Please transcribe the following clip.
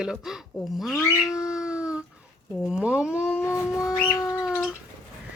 ও মা, ও মা মা মা মা।